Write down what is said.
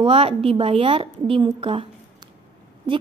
Dibayar di muka.